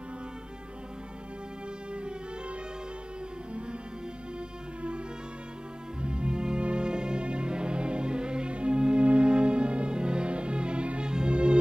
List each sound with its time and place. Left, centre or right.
6.0 s music: right